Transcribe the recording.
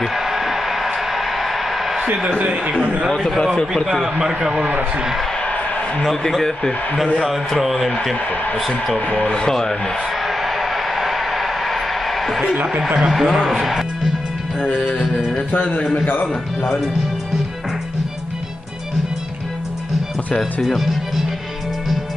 7-6 y cuando el árbitro ¿Cómo te pareció el partido? pita, marca gol Brasil. No, ¿Qué quieres decir? No está dentro del tiempo. Lo siento por los Joder. brasileños. La pentacampeona, lo siento. Esto es de Mercadona, la vende. O sea, estoy yo.